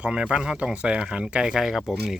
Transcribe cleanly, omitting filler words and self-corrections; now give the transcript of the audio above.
พ่อแม่พันธุ์เขาต้องใส่อาหารไก่ไข่ครับผมนี่